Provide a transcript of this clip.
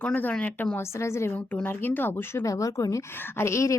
কোনো ধরনের একটা ময়শ্চারাইজার এবং টোনার কিন্তু অবশ্যই ব্যবহার করে নিও। আর এই